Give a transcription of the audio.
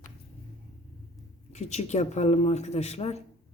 Küçük yapalım arkadaşlar.